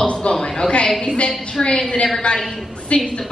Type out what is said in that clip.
Going, okay? We set the trends and everybody seems to